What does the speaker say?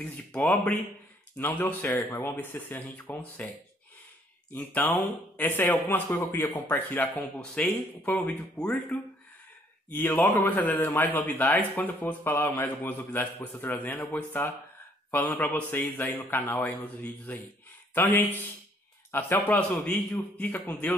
De pobre não deu certo, mas vamos ver se assim a gente consegue. Então, essas aí é algumas coisas que eu queria compartilhar com vocês. Foi um vídeo curto. E logo eu vou estar trazendo mais novidades. Quando eu for falar mais algumas novidades que eu vou estar trazendo, eu vou estar falando para vocês aí no canal, aí nos vídeos aí. Então, gente, até o próximo vídeo. Fica com Deus.